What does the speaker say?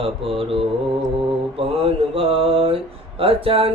પરો પાનબાઈ. અચાનક.